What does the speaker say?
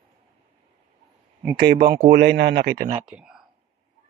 Magkaibang kulay na nakita natin.